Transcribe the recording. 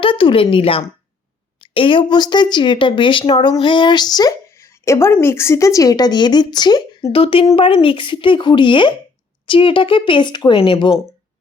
তুলে নিলাম। এই অবস্থায় চিড়েটা বেশ নরম হয়ে আসছে। এবার মিক্সিতে চিড়েটা দিয়ে দিচ্ছি। 2-3 বার মিক্সিতে ঘুরিয়ে চিড়েটাকে পেস্ট করে নেব।